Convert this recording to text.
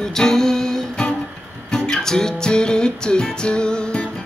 Do, do, do, do, do.